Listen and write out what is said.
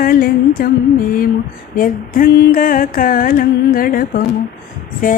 లెంచం మేము, వ్యర్థంగా కాలం గడపము.